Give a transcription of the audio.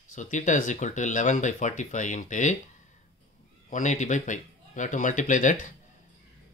So theta is equal to 11 by 45 into 180 by pi. We have to multiply that.